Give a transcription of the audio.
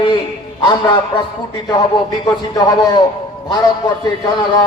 আমরা প্রস্ফুটিত হব, বিকশিত হব। ভারতবর্ষের জনগণ।